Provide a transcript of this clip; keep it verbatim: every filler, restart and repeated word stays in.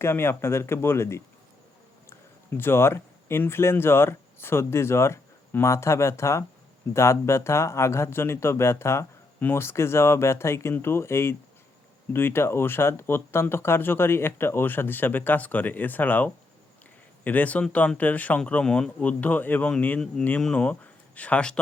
আমি আপনাদেরকে বলে দিই। জ্বর, ইনফ্লুয়েঞ্জা জ্বর, সর্দি জ্বর, মাথা ব্যথা, দাঁত ব্যথা, আঘাতজনিত ব্যথা, মচকে যাওয়া ব্যথায় কিন্তু এই দুইটা ঔষধ অত্যন্ত কার্যকারী একটা ঔষধ হিসাবে কাজ করে। এছাড়াও রেচনতন্ত্রের সংক্রমণ, ঊর্ধ্ব এবং নিম্ন শ্বাস।